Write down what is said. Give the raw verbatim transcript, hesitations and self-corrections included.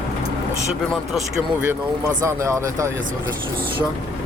No, szyby mam troszkę, mówię, no umazane, ale ta jest chociaż czystsza.